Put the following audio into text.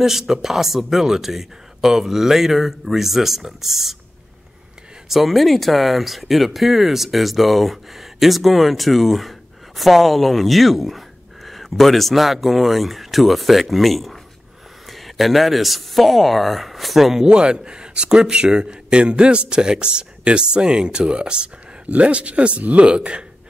The possibility of later resistance. So many times it appears as though it's going to fall on you, but it's not going to affect me. And that is far from what Scripture in this text is saying to us. Let's just look